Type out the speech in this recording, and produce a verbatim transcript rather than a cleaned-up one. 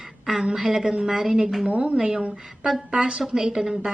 Ang mahalagang marinig mo ngayong pagpasok na ito ng